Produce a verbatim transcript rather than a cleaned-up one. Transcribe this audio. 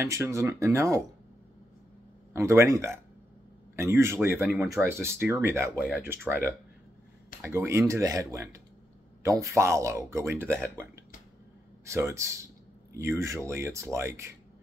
Mentions and, and no, I don't do any of that. And usually if anyone tries to steer me that way, I just try to, I go into the headwind. Don't follow, go into the headwind. So it's usually it's like,